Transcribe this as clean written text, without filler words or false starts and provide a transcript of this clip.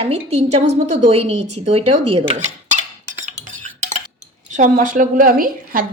আমি 3 চামচ মতো দই নিয়েছি, দইটাও দিয়ে দেবো। সব মশলাগুলো আমি হাত